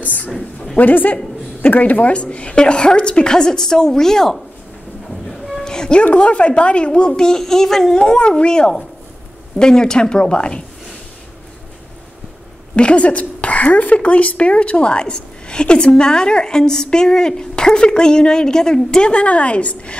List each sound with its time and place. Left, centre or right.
0.0 s a sound: left
0.7 s a woman's voice: left; by 4.4 s centre
5.6 s music: centre
6.1 s a woman's voice: left; by 8.0 s centre
8.0 s a woman's voice: centre
12.7 s a woman's voice: left
19.1 s a woman's voice: left